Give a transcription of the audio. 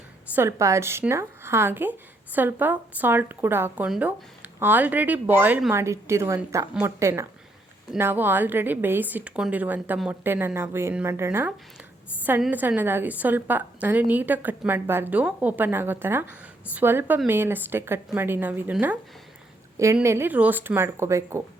ಸ್ವಲ್ಪ ಅರಿಶಿನ ಹಾಗೆ ಸ್ವಲ್ಪ ಸಾಲ್ಟ್ ಕೂಡ ಹಾಕ್ಕೊಂಡು ಆಲ್ರೆಡಿ ಬಾಯ್ಲ್ ಮಾಡಿಟ್ಟಿರುವಂಥ ಮೊಟ್ಟೆನ, ನಾವು ಆಲ್ರೆಡಿ ಬೇಯಿಸಿಟ್ಕೊಂಡಿರುವಂಥ ಮೊಟ್ಟೆನ ನಾವು ಏನು ಮಾಡೋಣ, ಸಣ್ಣ ಸಣ್ಣದಾಗಿ ಸ್ವಲ್ಪ, ಅಂದರೆ ನೀಟಾಗಿ ಕಟ್ ಮಾಡಬಾರ್ದು, ಓಪನ್ ಆಗೋ ಥರ ಸ್ವಲ್ಪ ಮೇಲಷ್ಟೇ ಕಟ್ ಮಾಡಿ ನಾವು ಇದನ್ನು ಎಣ್ಣೆಯಲ್ಲಿ ರೋಸ್ಟ್ ಮಾಡ್ಕೋಬೇಕು.